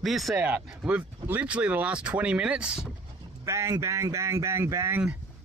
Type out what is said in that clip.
This out. We've literally the last 20 minutes, bang, bang, bang, bang, bang.